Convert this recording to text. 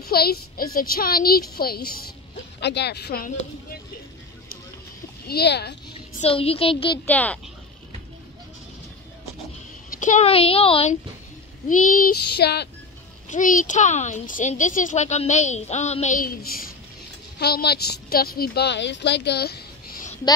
Place is a Chinese place I got from. Yeah, so you can get that. Carry on. We shop 3 times, and this is like a maze. I'm amazed how much stuff we buy. It's like a